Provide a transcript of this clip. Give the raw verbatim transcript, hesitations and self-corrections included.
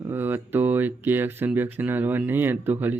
હવે તો એક એક્શન બેક્શન હાલવા નહીં, તો ખાલી.